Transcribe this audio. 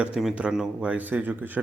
विद्यार्थी मित्रांनो, YC education.